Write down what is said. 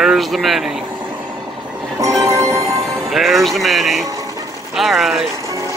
There's the Mini. There's the Mini. All right.